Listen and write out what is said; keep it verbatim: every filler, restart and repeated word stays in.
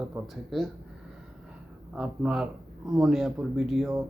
তারপর থেকে আপনার মনিয়াপুর ভিডিও।